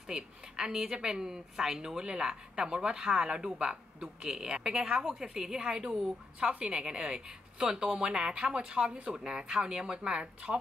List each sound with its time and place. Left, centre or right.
0.1 s a woman's voice: centre